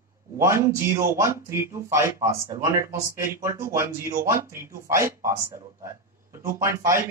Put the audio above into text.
101325 pascal. 1 atmosphere equal to 101325 pascal होता है। तो 2.5।